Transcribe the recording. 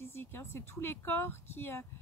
Physique, hein, c'est tous les corps qui